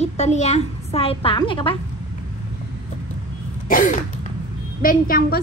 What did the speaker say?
Italia size 8 nha các bác. Bên trong có.